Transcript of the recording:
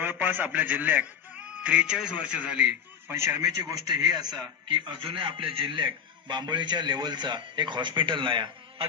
जवळपास आपल्या जिल्ह्याक 43 वर्ष झाली, पण शर्मेची गोष्ट ही असा की अजूनही आपल्या जिल्ह्याक बांबोळीच्या लेवलचा एक हॉस्पिटल नाही.